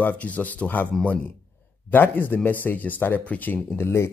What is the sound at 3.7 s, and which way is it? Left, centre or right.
Speech, left.